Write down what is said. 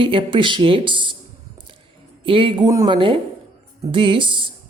Appreciates, এই গুণ মানে দিস.